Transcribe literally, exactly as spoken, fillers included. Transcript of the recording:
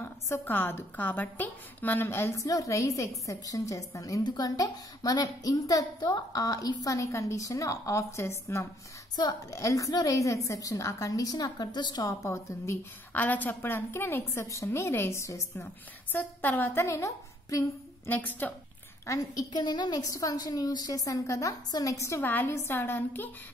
So కాదు. కాబట్టి మనం ఎల్స్లో రైజ్ ఎక్సెప్షన్ చేస్తాం, ఎందుకంటే మనం ఇంతతో ఆ ఇఫ్ అనే కండిషన్ ఆఫ్ చేస్తున్నాం. సో ఎల్స్లో రైజ్ ఎక్సెప్షన్, ఆ కండిషన్ అక్కడితో స్టాప్ అవుతుంది. అలా చెప్పడానికి నేను ఎక్సెప్షన్ని రైజ్ చేస్తున్నాను. సో తర్వాత నేను print next and ఇక్కడ నేను next function use చేశాను కదా, so next values రావడానికి.